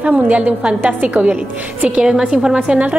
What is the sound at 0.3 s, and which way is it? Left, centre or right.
A woman's voice, right.